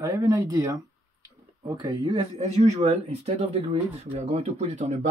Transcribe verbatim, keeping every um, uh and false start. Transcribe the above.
I have an idea. Okay, you, as, as usual, instead of the grid, we are going to put it on a